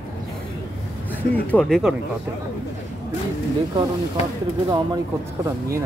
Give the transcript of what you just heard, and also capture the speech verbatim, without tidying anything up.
シートはレカロに変わってるの？レカロに変わってるけど、あまりこっちから見えない。